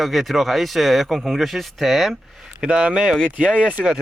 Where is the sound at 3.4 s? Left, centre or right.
Right.